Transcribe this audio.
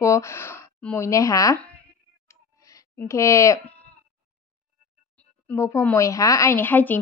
Pho moinai ha. Hing khe bo pho moi ha, aini haiching.